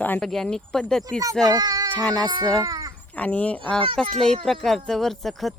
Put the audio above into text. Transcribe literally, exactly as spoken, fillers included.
Organic पद्धतीचं छान असं आणि अ, कसल्याही प्रकारचं वरचं खत.